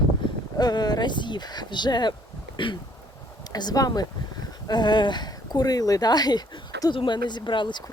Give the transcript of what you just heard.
Разів вже з вами курили, да? І тут у мене зібрались.